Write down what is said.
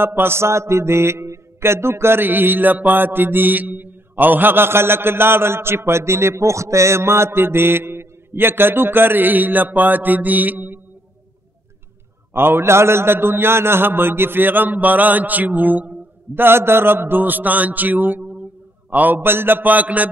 پسات دی کدو کری لپات دی، او هغه خلک لاړل چې په دین پخته مات دی، یکدو کری لپات دی۔ او لاړل د دنیا نه همنګي پیغمبران چې وو، دا د رب دوستان چې وو، او بل د پاک نبی۔